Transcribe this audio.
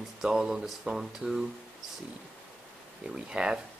Installed on this phone too. Let's see, here we have.